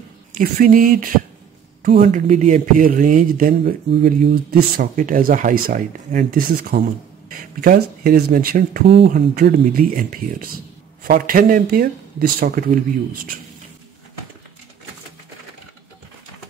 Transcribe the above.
If we need 200 milliampere range, then we will use this socket as a high side, and this is common because here is mentioned 200 milliamperes. For 10 ampere, this socket will be used.